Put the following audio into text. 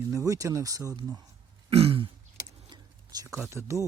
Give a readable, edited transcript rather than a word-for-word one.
Не витягне все одно. Чекати довго.